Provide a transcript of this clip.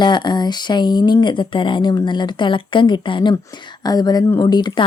Shining തരാനും നല്ലൊരു തിളക്കം കിട്ടാനും അതുപോലെ മുടിയുടെ.